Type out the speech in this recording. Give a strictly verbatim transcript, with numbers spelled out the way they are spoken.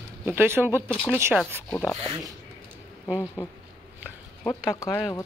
Ну, то есть он будет подключаться куда-то. Угу. Вот такая вот.